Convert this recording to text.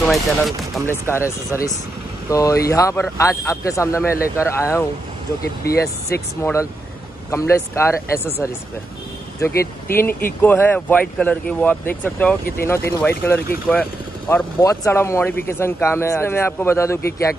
My channel Kamlesh car accessories. तो यहाँ पर आज आपके सामने मैं लेकर आया हूँ जो कि BS6 model Kamlesh car accessories पे, जो कि 3 इको है वाइट कलर की। वो आप देख सकते हो कि तीनों तीन वाइट कलर की इको है और बहुत सारा मॉडिफिकेशन काम है। इसमें मैं आपको बता दूं कि क्या।